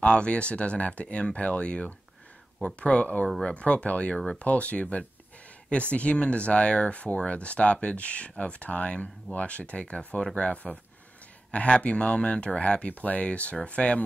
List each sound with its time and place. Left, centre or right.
0.0 s speech: left